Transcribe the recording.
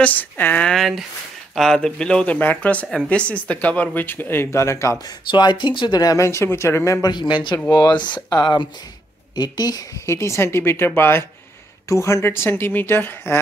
And the below the mattress, and this is the cover which is gonna come. So I think so the dimension which I remember he mentioned was 80 centimeter by 200 centimeter.